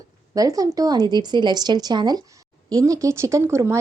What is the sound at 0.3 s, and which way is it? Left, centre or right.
A woman's voice, right.